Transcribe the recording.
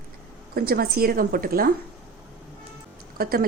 கொஞ்சமாக சீரகம் போட்டுக்கலாம். கொத்தமல்லி.